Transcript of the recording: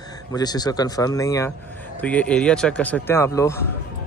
मुझे इस चीज़ का कंफर्म नहीं है। तो ये एरिया चेक कर सकते हैं आप लोग।